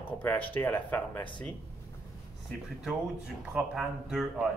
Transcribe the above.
Qu'on peut acheter à la pharmacie, c'est plutôt du propane 2-ol.